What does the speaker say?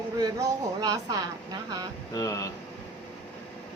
เรียนโรคโหราศาสตร์นะคะ เออ